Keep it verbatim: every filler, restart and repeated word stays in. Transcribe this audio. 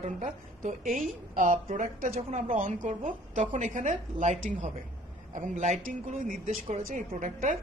বাটনটা। তো এই প্রোডাক্টটা যখন আমরা অন করব, তখন এখানে লাইটিং হবে এবং লাইটিংগুলো নির্দেশ করে যে এই প্রোডাক্টটার।